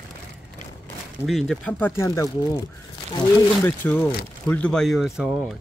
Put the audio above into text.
우리 이제 팜파티 한다고 황금배추 골드바이오에서.